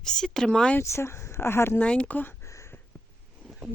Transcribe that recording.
Всі тримаються гарненько.